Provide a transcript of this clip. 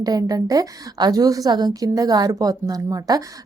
ఏంటంటే ఆ జ్యూస్ సగం కింద గారిపోతుంది అనమాట.